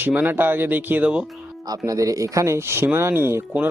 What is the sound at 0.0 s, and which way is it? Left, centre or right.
Speech, right.